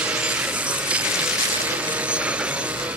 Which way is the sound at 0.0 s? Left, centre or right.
Right.